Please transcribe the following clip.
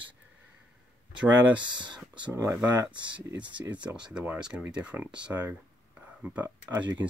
Taranis, something like that, it's obviously the wire is going to be different. So, but as you can